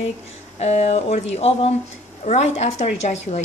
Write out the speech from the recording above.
Egg or the ovum right after ejaculation.